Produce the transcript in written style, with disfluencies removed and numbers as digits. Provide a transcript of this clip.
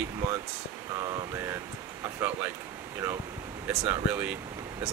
8 months, and I felt like, you know, it's not really, it's